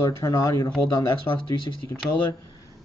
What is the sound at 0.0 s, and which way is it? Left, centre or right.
Speech, left.